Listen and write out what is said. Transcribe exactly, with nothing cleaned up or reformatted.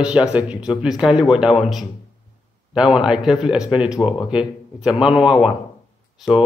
Circuit. So please kindly watch that one too. That one I carefully explained it well, okay? It's a manual one. So.